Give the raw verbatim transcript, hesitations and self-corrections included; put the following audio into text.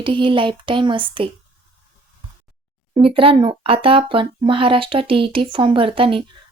ही life time असते. मित्रांनो, आता आपण Maharashtra T E T form भरताना.